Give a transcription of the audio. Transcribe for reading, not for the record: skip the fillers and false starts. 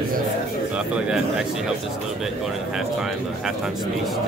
So I feel like that actually helped us a little bit going into halftime, the halftime speech.